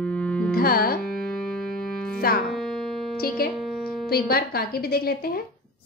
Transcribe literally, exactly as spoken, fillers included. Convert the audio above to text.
ध, सा। ठीक है, तो एक बार गा के भी देख लेते हैं।